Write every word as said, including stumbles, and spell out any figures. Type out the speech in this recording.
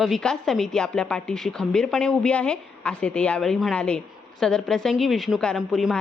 व विकास समिती आपल्या पाठीशी खंबीरपणे उभी आहे, असे ते यावेळी म्हणाले. सदर प्रसंगी विष्णू कारमपुरी.